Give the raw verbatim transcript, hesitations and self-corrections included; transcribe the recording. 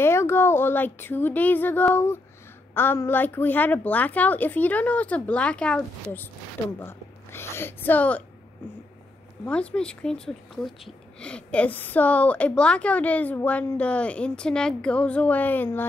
Ago or like two days ago, um, like we had a blackout. If you don't know what's a blackout, there's Dumba. So, why is my screen so glitchy? So a blackout is when the internet goes away and like.